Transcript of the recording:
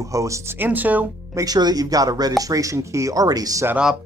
hosts into. Make sure that you've got a registration key already set up.